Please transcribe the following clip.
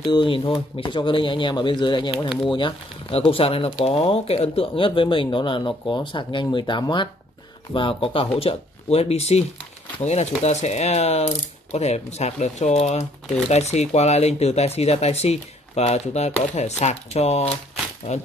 4.000 thôi. Mình sẽ cho cái link anh em ở bên dưới để anh em có thể mua nhá. Cục sạc này nó có cái ấn tượng nhất với mình đó là nó có sạc nhanh 18W và có cả hỗ trợ USB-C, có nghĩa là chúng ta sẽ có thể sạc được cho từ Type C qua Lightning, từ Type C ra Type C, và chúng ta có thể sạc cho.